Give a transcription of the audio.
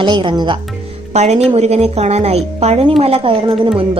മലയിറങ്ങുക. പഴനി മുരുകനെ കാണാനായി പഴനിമല കയറുന്നതിന് മുൻപ്.